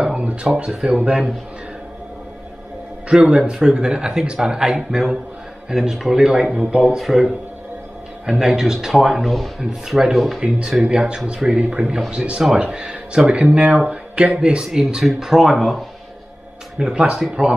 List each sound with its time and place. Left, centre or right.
0.0 s a sound: centre
0.6 s speech: centre
3.1 s speech: centre
8.3 s speech: centre
10.8 s speech: centre